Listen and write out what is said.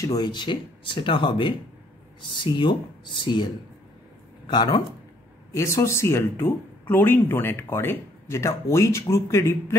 রয়েছে সেটা হবে COCl, কারণ SOCl2 chlorine donate করে, যেটা OH গ্রুপকে রিপ্লেস।